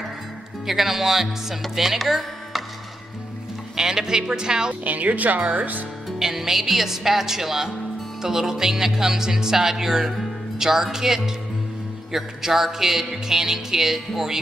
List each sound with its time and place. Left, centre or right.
0.7 s speech: centre
3.7 s speech: centre
4.8 s speech: right
6.1 s speech: centre